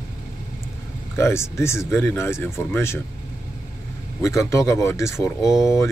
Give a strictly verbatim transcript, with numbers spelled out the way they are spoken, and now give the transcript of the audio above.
Guys, this is very nice information. We can talk about this for all.